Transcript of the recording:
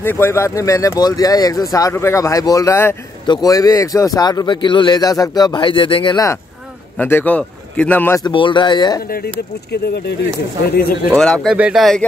नहीं कोई बात नहीं, मैंने बोल दिया है 160 रुपए का भाई बोल रहा है, तो कोई भी 160 रुपए किलो ले जा सकते हो, भाई दे देंगे ना। हाँ, देखो कितना मस्त बोल रहा है ये। डैडी से पूछ के देगा, डैडी से पूछ। और आपका बेटा है क्या?